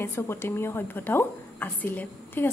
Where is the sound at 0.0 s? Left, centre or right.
Left.